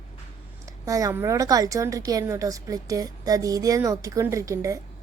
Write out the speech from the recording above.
നമ്മളിവിടെ കളിച്ചുകൊണ്ടിരിക്കുകയായിരുന്നു കേട്ടോ സ്പ്ലിറ്റ്. ദീദി അത് നോക്കിക്കൊണ്ടിരിക്കുന്നുണ്ട്.